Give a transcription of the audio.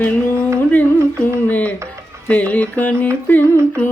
లూరించునే తెలి కనిపించు.